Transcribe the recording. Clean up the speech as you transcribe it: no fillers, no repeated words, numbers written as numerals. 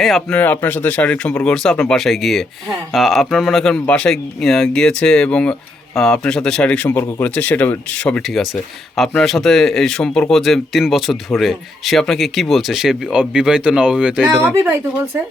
আপনার সাথে শারীরিক সম্পর্ক করছে আপনার বাসায় গিয়ে। হ্যাঁ। আপনার মনে করেন বাসায় গিয়েছে এবং আপনার সাথে শারীরিক সম্পর্ক করেছে, সেটা সবই ঠিক আছে। আপনার সাথে এই সম্পর্ক যে 3 বছর ধরে, সে আপনাকে কি বলছে? সে বিবাহিত না অবিবাহিত? এই না, অবিবাহিত বলছে।